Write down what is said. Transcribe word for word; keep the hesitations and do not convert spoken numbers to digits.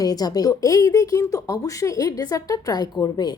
হয়ে যাবে। তো এই ঈদে কিন্তু অবশ্যই এই ডেজার্টটা ট্রাই করবে।